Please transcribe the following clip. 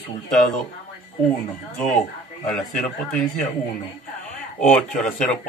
Resultado 1, 2 a la 0 potencia 1, 8 a la 0.